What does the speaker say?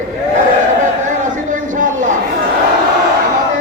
আমরা সবাই তৈরি আছি তো ইনশাআল্লাহ? আমাদের।